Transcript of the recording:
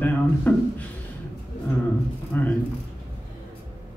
Down. All right.